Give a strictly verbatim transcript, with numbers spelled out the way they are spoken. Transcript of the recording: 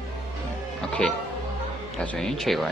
Okay ဒါဆိုရင်ချိတ်သွား။